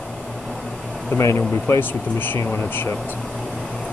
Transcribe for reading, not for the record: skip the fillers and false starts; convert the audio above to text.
The manual will be placed with the machine when it's shipped.